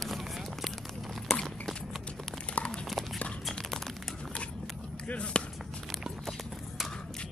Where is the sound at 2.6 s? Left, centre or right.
Left.